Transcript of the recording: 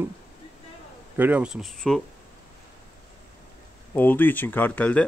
Görüyor musunuz? Su olduğu için kartelde.